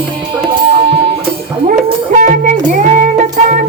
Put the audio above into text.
ಮುಂಜಾನೆ 7.